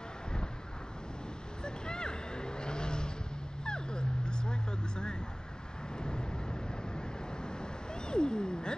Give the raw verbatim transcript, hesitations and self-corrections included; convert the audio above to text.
It's a cat. Look, the swing felt the same. Hey. And